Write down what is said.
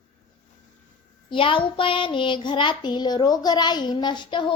या उपायाने घरातील रोगराई नष्ट.